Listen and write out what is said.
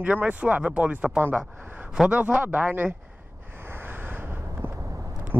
Dia é mais suave a Paulista pra andar. Foda é os radar, né?